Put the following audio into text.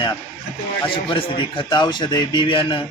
अशी परिस्थिती. खतं, औषधे, बी बियाणं.